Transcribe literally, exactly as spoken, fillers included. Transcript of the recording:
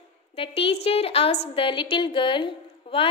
The teacher asked the little girl why.